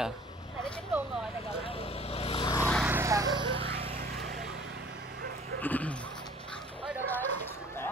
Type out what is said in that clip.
Này nó chín luôn rồi, này gần ăn được. Thôi được rồi.